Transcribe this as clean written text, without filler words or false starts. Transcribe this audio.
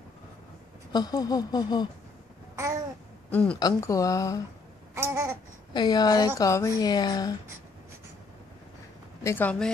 呵呵呵呵呵。嗯，uncle 啊。哎呀，你講乜嘢啊？你講咩？